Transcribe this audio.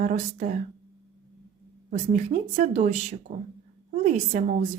Росте. Посміхніться дощику, листя, мов з.